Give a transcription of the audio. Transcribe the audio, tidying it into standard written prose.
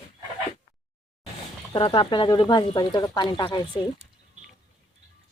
तर आता आपल्याला जेवढी भाजी पाहिजे तेवढं पाणी टाकायचं आहे.